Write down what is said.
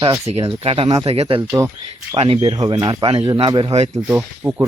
আছে কিনা। যদি কাটা না থাকে তাহলে তো পানি বের হবে না, আর পানি যদি না বের হয় তাহলে তো পুকুর।